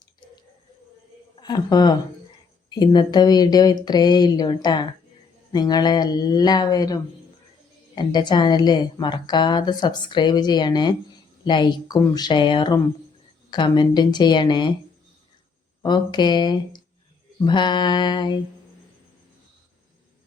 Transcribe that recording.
അപ്പോൾ ഇന്നത്തെ വീഡിയോ ഇത്രയേ ഇല്ലൂ കേട്ടാ. നിങ്ങളെല്ലാവരും എന്റെ ചാനൽ മറക്കാതെ സബ്സ്ക്രൈബ് ചെയ്യണേ, ലൈക്കും ഷെയറും കമൻറ്റും ചെയ്യണേ. Okay, bye.